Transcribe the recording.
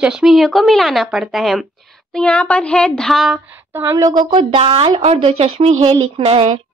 चश्मी है को मिलाना पड़ता है। तो यहाँ पर है धा, तो हम लोगों को दाल और दो चश्मी है लिखना है।